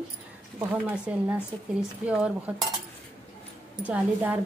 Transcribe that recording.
बहुत माशाअल्लाह से क्रिस्पी और बहुत जालीदार।